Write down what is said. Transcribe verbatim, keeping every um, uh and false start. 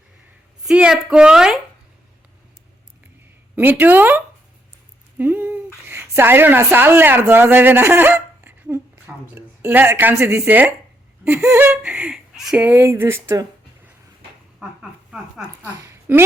সিয়াত কই? মিটু, হুম, চাইরো না, চাললে আর ধরা যাবে না। কামছে দিছে, সেই দুষ্ট।